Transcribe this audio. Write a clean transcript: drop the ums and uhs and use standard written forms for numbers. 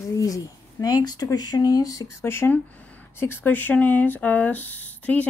Easy. Next question is sixth question. Sixth question is a 3